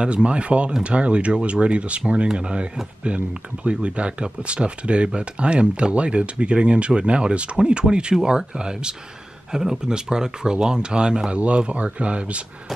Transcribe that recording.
That is my fault entirely. Joe was ready this morning, and I have been completely backed up with stuff today, but I am delighted to be getting into it now. It is 2022 Archives. I haven't opened this product for a long time, and I love Archives.